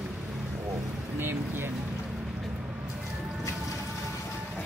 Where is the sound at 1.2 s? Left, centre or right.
Right.